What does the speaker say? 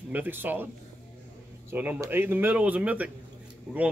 Mythic solid. So number 8 in the middle is a mythic. We're going.